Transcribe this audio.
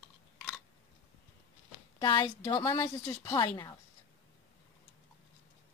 Guys, don't mind my sister's potty mouth.